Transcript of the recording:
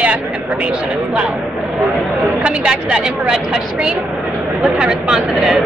information as well. Coming back to that infrared touchscreen, look how responsive it is.